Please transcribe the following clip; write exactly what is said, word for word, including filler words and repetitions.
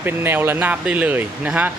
เป็นแนวระนาบได้เลยนะฮะ